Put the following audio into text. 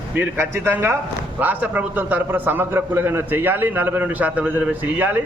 మీరు ఖచ్చితంగా రాష్ట్ర ప్రభుత్వం తరపున సమగ్ర కులగణన చేయాలి, 42% రిజర్వేషన్ ఇవ్వాలి.